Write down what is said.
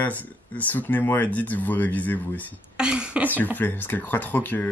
Soutenez-moi et dites vous révisez vous aussi. S'il vous plaît, parce qu'elle croit trop que.